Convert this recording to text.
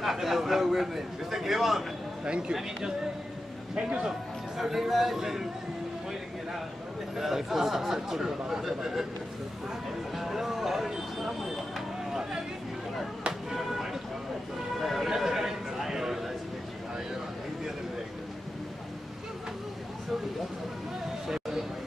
There's no women. Mr. Grewal. Thank you. Thank you, sir. Hello, how are you? He's the other director.